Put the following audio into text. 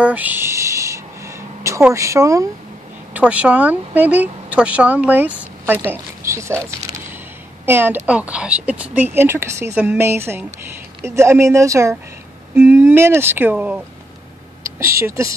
Torchon, maybe? Torchon lace, I think, she says. And, oh gosh, it's the intricacy is amazing. I mean, those are minuscule. Shoot, this